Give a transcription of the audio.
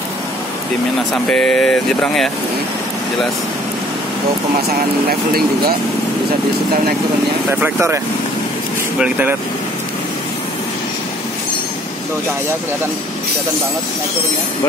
Di mana sampai nyebrang ya? Jelas. Untuk pemasangan leveling juga bisa disetel naik turunnya. Reflektor ya. Boleh kita lihat. Tuh cahaya kelihatan banget naik turunnya.